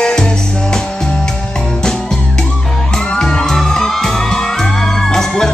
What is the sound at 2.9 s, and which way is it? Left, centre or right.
Music, centre.